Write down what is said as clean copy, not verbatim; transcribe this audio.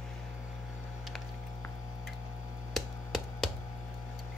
(no speech)